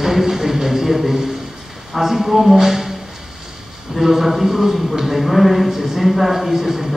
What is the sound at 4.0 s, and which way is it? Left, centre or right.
Speech, centre.